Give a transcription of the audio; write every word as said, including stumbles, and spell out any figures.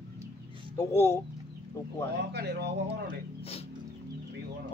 Tuku. Tuku ae. Oh, kan nek rokok ngono, Nek. Priyo ngono.